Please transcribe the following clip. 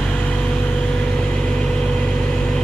(no speech)